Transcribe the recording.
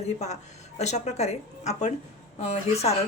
हे पहा, अशा प्रकारे आपण हे सारण.